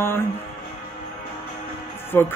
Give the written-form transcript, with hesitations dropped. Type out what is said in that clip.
For.